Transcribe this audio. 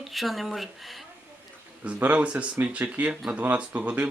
Нічого не можу. Збиралися смільчаки на 12-ту годину.